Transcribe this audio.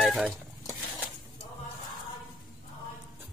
Đây thôi.